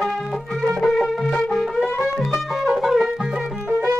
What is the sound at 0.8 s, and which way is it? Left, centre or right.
Music, centre.